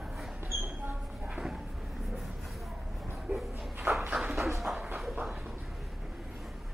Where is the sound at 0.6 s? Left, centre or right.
Centre.